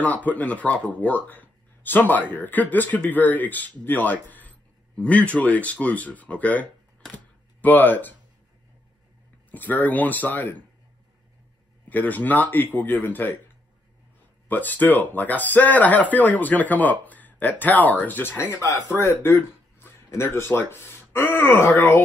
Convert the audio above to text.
Not putting in the proper work. Somebody here. This could be very, you know, like mutually exclusive, okay? But it's very one-sided. Okay, there's not equal give and take. But still, like I said, I had a feeling it was going to come up. That tower is just hanging by a thread, dude. And they're just like, ugh, I got to hold.